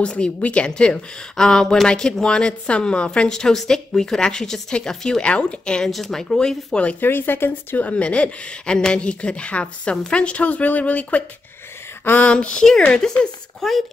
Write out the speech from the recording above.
Mostly weekend too. When my kid wanted some French toast stick, we could actually just take a few out and just microwave it for like 30 seconds to a minute, and then he could have some French toast really, really quick. Here, this is quite